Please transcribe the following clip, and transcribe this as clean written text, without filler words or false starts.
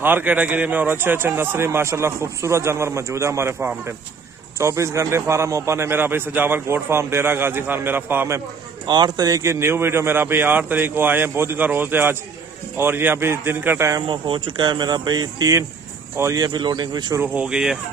हर category में और अच्छे अच्छे नस्ली माशाल्लाह खूबसूरत जानवर मौजूद है हमारे फार्म पे। 24 घंटे फार्म ओपन है मेरा भाई। सजावल गोट फार्म डेरा गाजी खान मेरा फार्म है। 8 तारीख की न्यू वीडियो मेरा भाई 8 तारीख को आए हैं, बुध का रोज है आज। और ये अभी दिन का टाइम हो चुका है मेरा भाई 3, और ये अभी लोडिंग भी शुरू हो गई है।